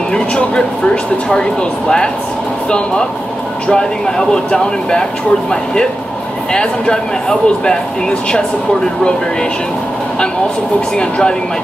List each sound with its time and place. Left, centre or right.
0.1 s speech: centre
3.6 s speech: centre
6.5 s speech: centre
11.0 s speech: centre